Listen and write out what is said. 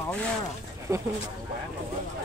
Nha.